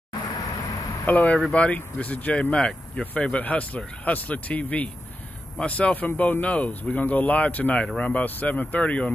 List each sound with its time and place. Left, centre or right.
1.0 s speech: left